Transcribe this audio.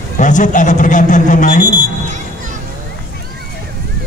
Wasit, ada pergantian pemain.